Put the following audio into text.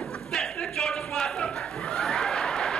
Տեսնենք Ջորջս Վասը։